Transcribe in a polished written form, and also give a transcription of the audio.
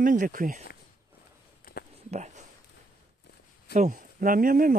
Qui. Beh. Oh, la mia memoria.